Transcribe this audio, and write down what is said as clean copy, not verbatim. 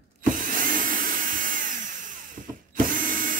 (no speech)